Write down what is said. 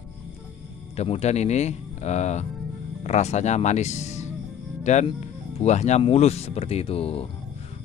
Mudah-mudahan ini rasanya manis dan buahnya mulus seperti itu.